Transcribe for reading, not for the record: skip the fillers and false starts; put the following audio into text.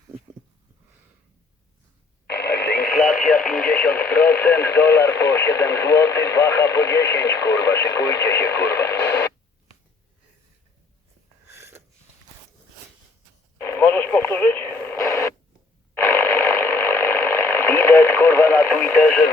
Także inflacja 50%, dolar po 7 zł, waha po 10, kurwa, szykujcie się, kurwa. Możesz powtórzyć? Bidet, kurwa, na Twitterze.